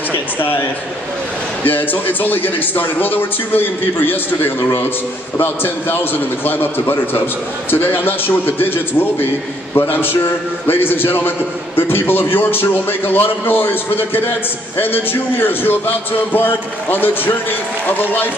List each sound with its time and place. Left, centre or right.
1.6 s a man's voice: left